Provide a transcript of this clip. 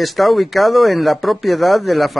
Está ubicado en la propiedad de la